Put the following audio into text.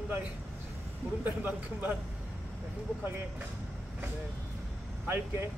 건강에 보름달만큼만 행복하게, 네, 밝게.